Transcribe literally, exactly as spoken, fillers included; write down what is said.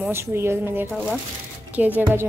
Most videos में देखा होगा कि ये जगह जो।